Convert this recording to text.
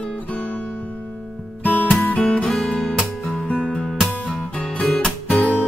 (no speech)